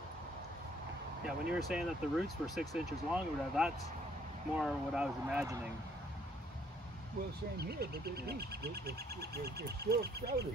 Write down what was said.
Yeah, when you were saying that the roots were 6 inches long or whatever, that's more what I was imagining. Well, same here, but these, they're still sprouting.